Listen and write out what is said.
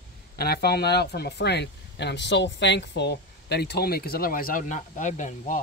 And I found that out from a friend, and I'm so thankful that he told me, because otherwise I would not, I've been lost.